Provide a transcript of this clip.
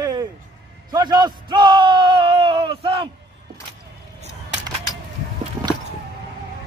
সশস্ত্র সালাম।